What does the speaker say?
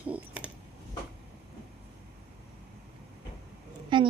อัน